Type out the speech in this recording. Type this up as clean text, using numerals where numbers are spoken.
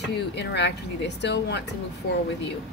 To interact with you. They still want to move forward with you.